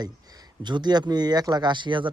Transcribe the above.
যদি আপনি 1,80,000।